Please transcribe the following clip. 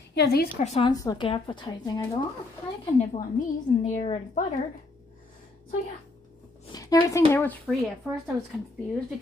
Yeah, these croissants look appetizing. I go, oh, I can nibble on these, and they're already buttered. So yeah. And everything there was free. At first I was confused.